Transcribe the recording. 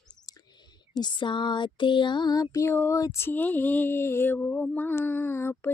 સાથ આપ્યો છે એવો માપ.